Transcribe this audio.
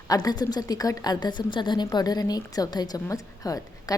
अर्धा चमचा तिखट, अर्धा चमचा धने पावडर आणि 1/4 चम्मच हळद. कारण